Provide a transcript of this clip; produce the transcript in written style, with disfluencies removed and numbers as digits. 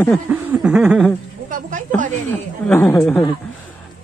Buka-buka itu, adik-adik.